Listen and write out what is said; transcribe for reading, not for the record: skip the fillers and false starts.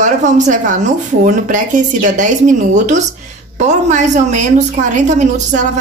Agora vamos levar no forno pré-aquecido a 10 minutos. Por mais ou menos 40 minutos ela vai.